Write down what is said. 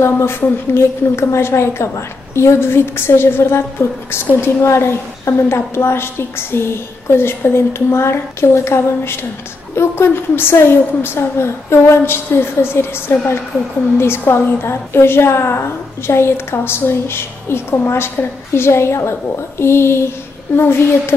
É uma fonte de dinheiro que nunca mais vai acabar. E eu duvido que seja verdade, porque se continuarem a mandar plásticos e coisas para dentro do mar, aquilo acaba no instante. Eu quando comecei, eu antes de fazer esse trabalho, como disse, qualidade, eu já ia de calções e com máscara e já ia à lagoa. E não via